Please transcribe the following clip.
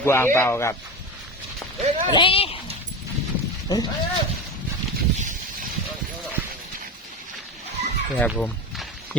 กวางเปาครับ ครับผม